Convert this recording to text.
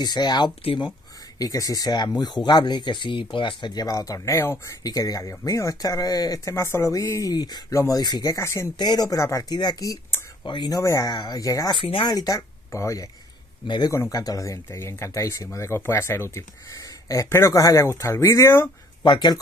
Sea óptimo y que sí sea muy jugable y que sí pueda ser llevado a torneo y que diga: Dios mío, este mazo lo vi y lo modifiqué casi entero, pero a partir de aquí, y no vea, llegar a la final y tal. Pues oye, me doy con un canto a los dientes y encantadísimo de que os pueda ser útil. Espero que os haya gustado el vídeo. Cualquier